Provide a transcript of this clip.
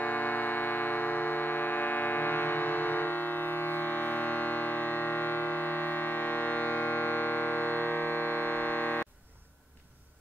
(no speech)